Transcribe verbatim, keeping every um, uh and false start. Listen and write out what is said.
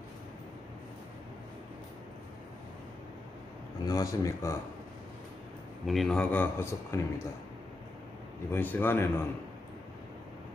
안녕하십니까. 문인화가 허석헌입니다. 이번 시간에는